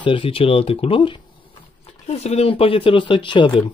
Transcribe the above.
Astea ar fi celelalte culori. Și hai să vedem în pachetelul ăsta ce avem.